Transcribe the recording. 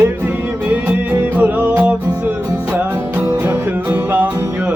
Sevdiğimi bıraktın sen yakından.